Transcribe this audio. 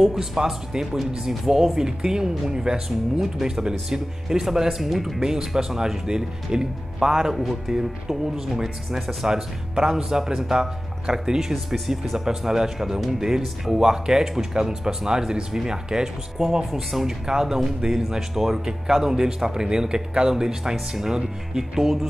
Pouco espaço de tempo ele desenvolve, ele cria um universo muito bem estabelecido, ele estabelece muito bem os personagens dele, ele para o roteiro todos os momentos necessários para nos apresentar características específicas da personalidade de cada um deles, o arquétipo de cada um dos personagens, eles vivem arquétipos, qual a função de cada um deles na história, o que é que cada um deles está aprendendo, o que é que cada um deles está ensinando, e todos